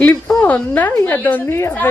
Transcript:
Λοιπόν, να η Αντωνία,